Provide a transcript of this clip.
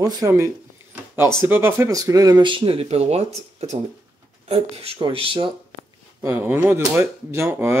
Refermer. Alors c'est pas parfait parce que là la machine elle est pas droite. Attendez. Hop, je corrige ça. Voilà, normalement elle devrait bien.